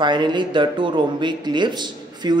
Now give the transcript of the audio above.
Finally, the two rhombic leaves fuse.